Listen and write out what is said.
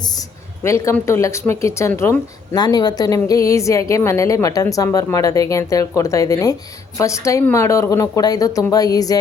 Welcome to Lakshmi Kitchen Room. ನಾನಿವತ್ತು ನಿಮಗೆ ಈಸಿಯಾಗಿ ಮನೇಲಿ ಮಟನ್ ಸಾಂಬಾರು ಮಾಡೋದು ಹೇಗೆ ಅಂತ ಹೇಳ್ಕೊಡ್ತಾ ಇದ್ದೀನಿ. ಫಸ್ಟ್ ಟೈಮ್ ಮಾಡೋರ್ಗು ಕೂಡ ಇದು ತುಂಬ ಈಸಿಯಾಗಿ.